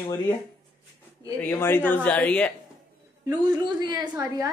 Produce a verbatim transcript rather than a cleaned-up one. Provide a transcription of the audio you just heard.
हो रही है। ये हमारी दोस्त जा रही है। लूज लूज ही है सारी यार।